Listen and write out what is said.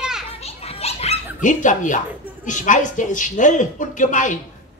Hinter mir. Ich weiß, der ist schnell und gemein.